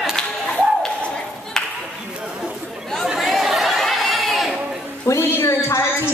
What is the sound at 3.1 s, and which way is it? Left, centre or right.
Chatter, centre.